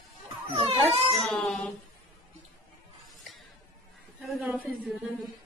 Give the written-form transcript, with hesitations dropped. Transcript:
बस।